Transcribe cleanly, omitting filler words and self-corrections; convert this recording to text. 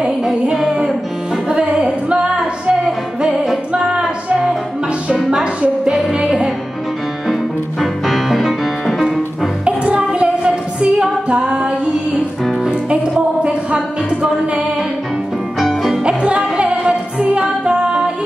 שביניהם, ואת מה ש, ואת מה ש, מה ש, מה שביניהם. את רגלך, את פסיעותייך, את עורפך המתגונן, את רגלך, את פסיעותייך.